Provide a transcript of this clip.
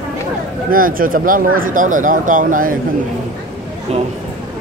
Nè, cho chập lá lô si tao lại tao tao này.